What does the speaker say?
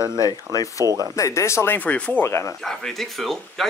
Nee, alleen voorrem. Nee, deze is alleen voor je voorremmen. Ja, weet ik veel. Ja,